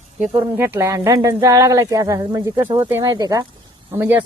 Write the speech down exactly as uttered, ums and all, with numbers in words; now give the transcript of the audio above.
हे करून घेतलाय आणि ढणढण जाळ लागला की असं म्हणजे कसं होतंय माहितीये का, म्हणजे असं.